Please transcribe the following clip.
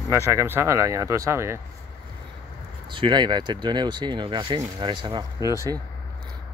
Machin comme ça, là, il y a un peu ça, vous voyez. Celui-là, il va peut-être donner aussi une aubergine, allez savoir. Lui aussi.